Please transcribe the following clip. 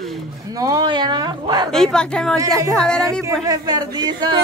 No, ya no me acuerdo. ¿Y para qué me volteaste a ver a mí, pues? Me perdí todo.